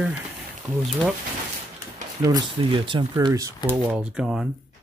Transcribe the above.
Close her up. Notice the temporary support wall is gone.